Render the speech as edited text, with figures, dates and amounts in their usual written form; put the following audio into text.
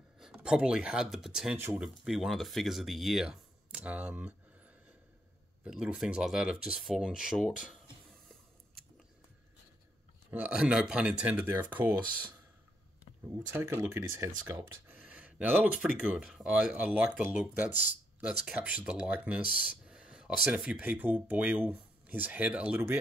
Probably had the potential to be one of the figures of the year. But little things like that have just fallen short. No pun intended there, of course. We'll take a look at his head sculpt. Now that looks pretty good. I like the look. That's captured the likeness. I've seen a few people boil his head a little bit.